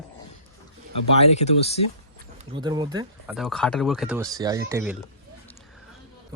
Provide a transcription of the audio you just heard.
আর বাইরে খেতে বসছি রোদের মধ্যে, আর দেখো খাটের উপর খেতে বসছি, আর এই টেবিল।